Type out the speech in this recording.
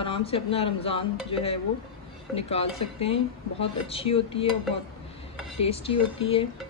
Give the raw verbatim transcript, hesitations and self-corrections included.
आराम से अपना रमज़ान जो है वो निकाल सकते हैं। बहुत अच्छी होती है और बहुत टेस्टी होती है।